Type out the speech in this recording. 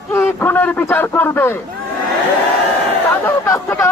কি খুনের বিচার করবে? তাদের কাছ থেকে।